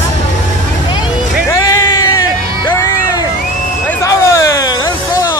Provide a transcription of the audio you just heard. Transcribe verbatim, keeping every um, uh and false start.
¡Kevin! ¡Kevin! ¡Ahí está, brother! ¡Eso!